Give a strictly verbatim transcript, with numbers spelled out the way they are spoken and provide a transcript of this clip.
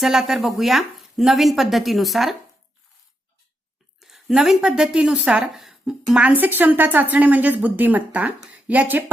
चला तर बघूया नवीन पद्धतीनुसार. नवीन पद्धतीनुसार मानसिक क्षमता चाचणी म्हणजेच बुद्धिमत्ता याचे.